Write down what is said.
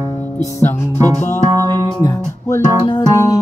Isang babaeng wala na rin.